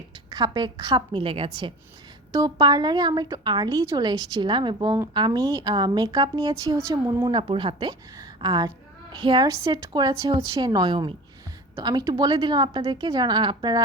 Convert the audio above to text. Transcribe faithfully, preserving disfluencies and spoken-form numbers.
খাপে খাপ মিলে গেছে। তো পার্লারে আমরা একটু আর্লি চলে এসেছিলাম এবং আমি মেকআপ নিয়েছি হচ্ছে মুনমুনাপুর হাতে, আর হেয়ার সেট করেছে হচ্ছে নয়মি। তো আমি একটু বলে দিলাম আপনাদেরকে, যেন আপনারা।